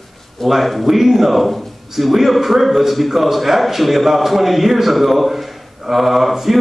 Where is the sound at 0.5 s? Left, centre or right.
Centre.